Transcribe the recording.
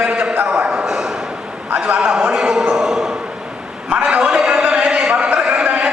పేరు చెప్తారు వాళ్ళు. అది వాళ్ళ హోలీ బుక్. మనకి హోలీ గ్రంథం ఏది? పవిత్ర గ్రంథం ఏది?